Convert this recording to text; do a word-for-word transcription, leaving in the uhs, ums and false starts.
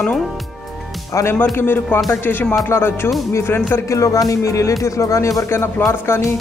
ఆ నెంబర్కి మీరు కాంటాక్ట్ చేసి మాట్లాడవచ్చు. మీ ఫ్రెండ్ సర్కిల్లో కానీ మీ రిలేటివ్స్లో కానీ ఎవరికైనా ప్లాట్స్ కానీ.